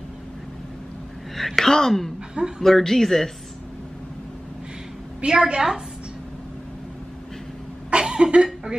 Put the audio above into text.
Come, Lord Jesus. Be our guest. Okay.